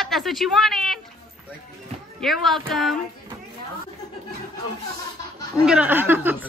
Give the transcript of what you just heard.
That's what you wanted. Thank you. You're welcome. I'm gonna.